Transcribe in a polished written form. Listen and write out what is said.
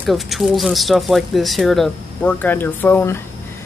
Of tools and stuff like this here to work on your phone.